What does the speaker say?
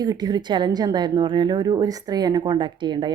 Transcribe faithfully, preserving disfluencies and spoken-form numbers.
കിട്ടിയൊരു ചലഞ്ച് എന്തായിരുന്നു പറഞ്ഞാൽ, ഒരു ഒരു സ്ത്രീ എന്നെ കോൺടാക്ട് ചെയ്യണ്ടായി.